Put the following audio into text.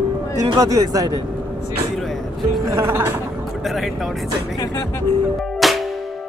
तिमी कति excited? Zero यार, खुट्टा राइट आउने छैन।